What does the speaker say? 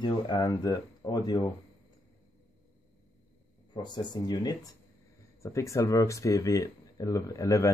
Video and audio processing unit. The Pixelworks PV11